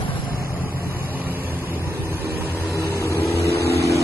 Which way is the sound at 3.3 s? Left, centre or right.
Left.